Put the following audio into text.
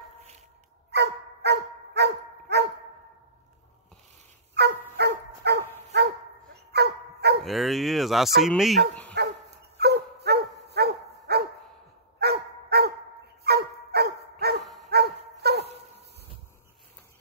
There he is. I see meat.